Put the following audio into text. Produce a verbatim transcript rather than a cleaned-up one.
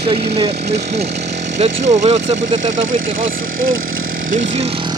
Я її не, не жму. Для чого? Ви оце будете давити газ у пол, бензин.